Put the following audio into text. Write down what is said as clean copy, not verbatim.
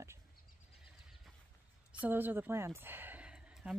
So those are the plans. I'm